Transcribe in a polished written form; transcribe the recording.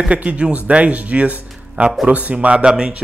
Cerca aqui de uns 10 dias aproximadamente.